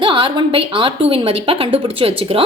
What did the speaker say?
R1 by R2வின் மதிப்பை கண்டுபிடிச்சு வச்சுக்கிறோம்.